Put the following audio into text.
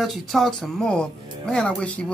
She talk some more. Yeah. Man, I wish she would.